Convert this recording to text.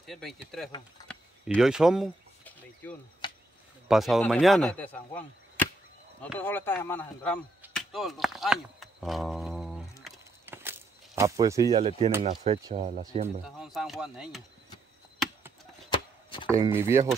Sí, el 23 son. ¿Y hoy somos? 21. Pasado mañana. Esta semana es de San Juan. Nosotros solo esta semana sembramos, todos los años. Ah, pues sí, ya le tienen la fecha a la siembra. Estas son sanjuaneñas. En mi viejo